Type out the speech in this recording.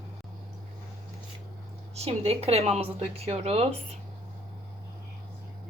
Şimdi kremamızı döküyoruz.